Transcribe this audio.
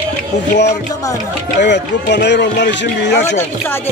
Bu fuar, evet, bu panayır onlar için bir ilaç oldu. Müsaade.